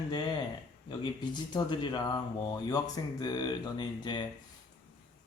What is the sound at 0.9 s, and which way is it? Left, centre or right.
Speech, centre.